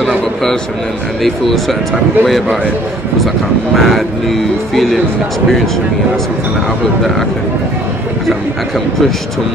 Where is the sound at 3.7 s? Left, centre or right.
Centre.